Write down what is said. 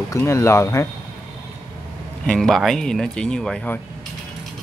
Cứng L hết. Hàng bãi thì nó chỉ như vậy thôi.